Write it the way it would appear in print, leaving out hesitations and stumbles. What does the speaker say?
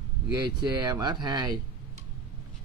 GCMS2.